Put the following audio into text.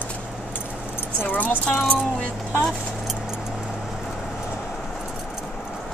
So we're almost home with Puff.